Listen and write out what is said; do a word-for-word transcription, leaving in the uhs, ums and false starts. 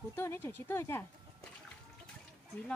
Cú tôi nè trời chỉ tôi chả. Chỉ lo.